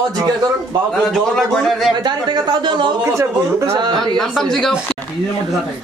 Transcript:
জিজ্ঞাসা করুন বাবা বলো। ভাই দাঁড়িয়ে টাকা তাও দিলো। নাম টাম জিগাও।